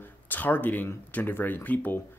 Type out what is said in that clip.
targeting gender variant people.